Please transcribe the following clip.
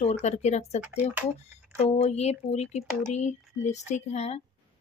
Store करके रख सकते हो। तो ये पूरी की पूरी लिपस्टिक है।